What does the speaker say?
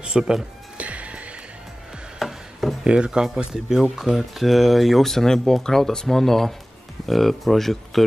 Super. Ir ką pastebėjau, kad jau senai buvo krautas mano prožektoriukas.